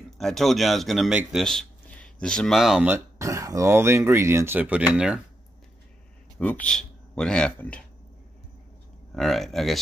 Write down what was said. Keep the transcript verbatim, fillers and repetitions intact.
I told you I was gonna make this. This is my omelet with all the ingredients I put in there. Oops, what happened? All right, I guess.